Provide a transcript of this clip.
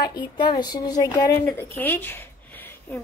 Eat them as soon as they get into the cage.